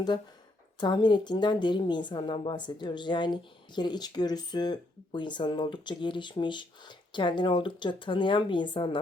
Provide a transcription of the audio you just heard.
Tahmin ettiğinden derin bir insandan bahsediyoruz. Yani bir kere içgörüsü bu insanın oldukça gelişmiş, kendini oldukça tanıyan bir insandan.